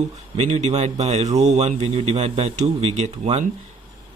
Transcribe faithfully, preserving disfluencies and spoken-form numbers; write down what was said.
When you divide by row one, when you divide by two, we get one.